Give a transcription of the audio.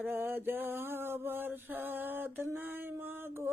রাজা হবার সাধ নাই মাগো।